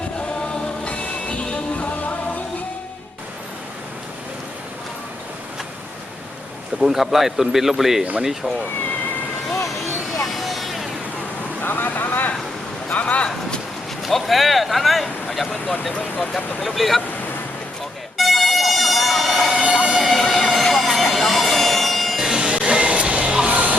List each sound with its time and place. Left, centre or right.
6.8 s speech: centre
10.4 s vehicle: centre
11.6 s vehicle: left
12.9 s a sound: left
14.0 s speech: centre
18.2 s emergency vehicle: centre
19.6 s fire engine: centre
20.0 s vehicle: centre
22.2 s a sound: centre
22.4 s music: right